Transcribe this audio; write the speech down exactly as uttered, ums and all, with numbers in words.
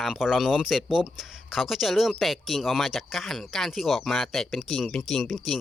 พอเราโน้มเสร็จปุ๊บเขาก็จะเริ่มแตกกิ่งออกมาจากก้านก้านที่ออกมาแตกเป็นกิ่งเป็นกิ่งเป็นกิ่ง